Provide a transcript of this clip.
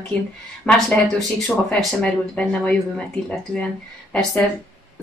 Más lehetőség soha fel sem merült bennem a jövőmet illetően. Persze.